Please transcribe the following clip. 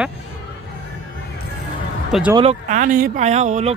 तो जो लोग आ नहीं पाया वो लोग।